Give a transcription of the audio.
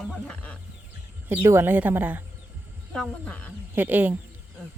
2,500 เฮ็ดด่วนหรือเฮ็ดธรรมดา 2,500 เฮ็ดเอง